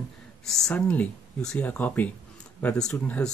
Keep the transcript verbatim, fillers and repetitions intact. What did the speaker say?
Suddenly you see a copy where the student has